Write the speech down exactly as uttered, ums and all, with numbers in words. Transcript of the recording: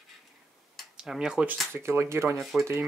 А мне хочется все-таки логирование какой-то.